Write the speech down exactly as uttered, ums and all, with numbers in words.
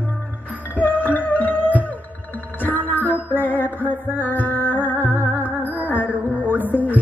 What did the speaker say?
ชาลา ก็แปลภาษา รู้สิ